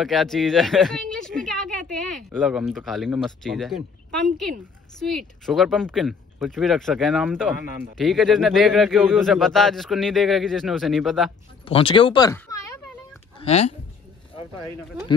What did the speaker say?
क्या चीज है? तो इंग्लिश में क्या कहते हैं? लोग हम तो खा लेंगे, मस्त चीज है। Pumpkin sweet. Sugar pumpkin कुछ भी रख सके नाम तो। ठीक है, जिसने देख रखी होगी उसे पता, जिसको नहीं देख रखी जिसने उसे नहीं पता। पहुंच गए ऊपर हैं?